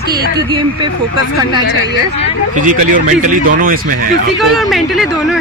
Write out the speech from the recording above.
कि एक ही गेम पे फोकस करना चाहिए। फिजिकली और मेंटली दोनों इसमें है। फिजिकल और मेंटली दोनों।